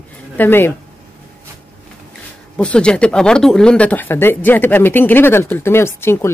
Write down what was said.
تمام. بصوا دي هتبقى برضو اللون ده تحفة، دي هتبقى 200 جنيه بدل 360 كل.